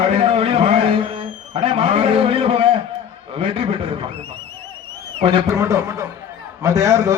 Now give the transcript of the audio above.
வெளியில போங்க. அண்ணே, மாட்டுக்காரங்க வெளியில போங்க. வெற்றி பெற்றது. கொஞ்சம் மட்டும் மத்த யாரும்.